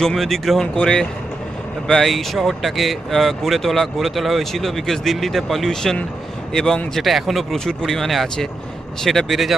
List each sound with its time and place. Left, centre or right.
0.0 s speech: centre
0.6 s speech: centre
2.0 s a man's voice: centre
6.9 s speech: centre
7.5 s speech: centre
7.9 s speech: centre